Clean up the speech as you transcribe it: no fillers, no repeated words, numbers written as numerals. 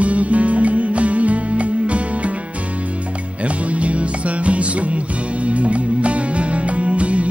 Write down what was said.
Em vui như sáng xuân hồng.